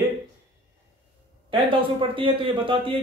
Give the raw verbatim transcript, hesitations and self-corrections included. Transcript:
Tenth house में पड़ती है तो ये बताती है।